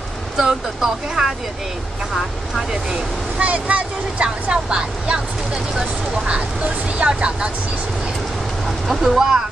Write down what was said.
เจิงเติบโตแค่ 5 เดือนเองนะคะ 5 เดือนเอง 它就是长得像碗一样粗的这个树哈，都是要长到70年。 ก็คือว่า